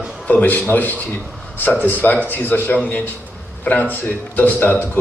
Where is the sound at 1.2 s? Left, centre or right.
Centre.